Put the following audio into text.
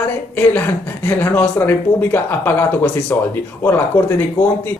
E la nostra Repubblica ha pagato questi soldi. Ora la Corte dei Conti.